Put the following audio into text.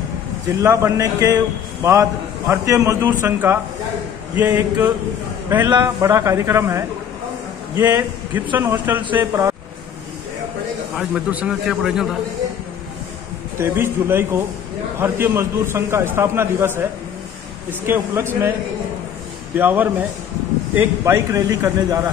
जिला बनने के बाद भारतीय मजदूर संघ का ये एक पहला बड़ा कार्यक्रम है। ये गिब्सन हॉस्टल से आज मजदूर संघ का क्या प्रयोजन रहा? 23 जुलाई को भारतीय मजदूर संघ का स्थापना दिवस है। इसके उपलक्ष्य में ब्यावर में एक बाइक रैली करने जा रहा है।